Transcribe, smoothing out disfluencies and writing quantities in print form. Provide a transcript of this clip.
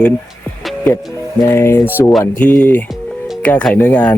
น เก็บในส่วนที่ แก้ไขเนื้องาน